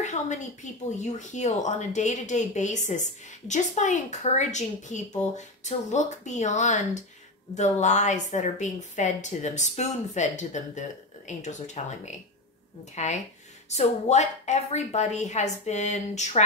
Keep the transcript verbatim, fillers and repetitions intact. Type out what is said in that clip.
How many people you heal on a day-to-day basis just by encouraging people to look beyond the lies that are being fed to them, spoon-fed to them, the angels are telling me. Okay? So what everybody has been trapped